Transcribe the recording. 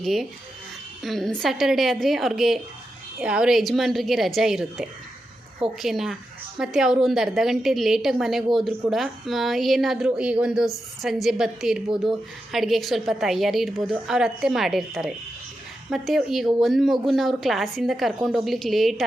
Saturday ಆದರೆ ಅವ್ರಿಗೆ ಅವರ ಯಜಮಾನ್ರಿಗೆ ರಜೆ ಇರುತ್ತೆ, ಓಕೆನಾ? ಮತ್ತು ಅವರು ಒಂದು ಅರ್ಧ ಗಂಟೆ ಲೇಟಾಗಿ ಮನೆಗೆ ಹೋದರೂ ಕೂಡ ಏನಾದರೂ ಈಗ ಒಂದು ಸಂಜೆ ಬತ್ತಿ ಇರ್ಬೋದು, ಅಡುಗೆಗೆ ಸ್ವಲ್ಪ ತಯಾರಿ ಇರ್ಬೋದು, ಅವ್ರ ಅತ್ತೆ ಮಾಡಿರ್ತಾರೆ. ಮತ್ತು ಈಗ ಒಂದು ಮಗುನ ಅವ್ರು ಕ್ಲಾಸಿಂದ ಕರ್ಕೊಂಡು ಹೋಗ್ಲಿಕ್ಕೆ ಲೇಟ್.